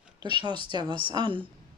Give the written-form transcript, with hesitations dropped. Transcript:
Du schaust ja was an.